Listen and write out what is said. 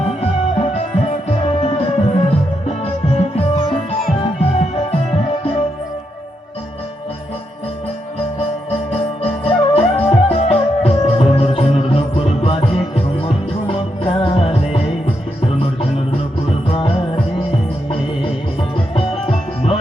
ঝুনুর ঝুনুর নুপুর বাজে ঠুমক ঠুমক তালে, ঝুনুর ঝুনুর নুপুর বাজে।